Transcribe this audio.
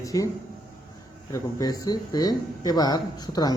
এরকম পেয়েছি। পেয়ে এবার সুতরাং।